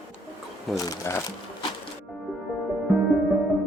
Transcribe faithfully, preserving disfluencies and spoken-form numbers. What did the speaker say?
ข้อมือนะครับ